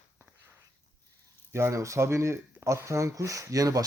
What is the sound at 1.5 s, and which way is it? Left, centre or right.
Speech, right.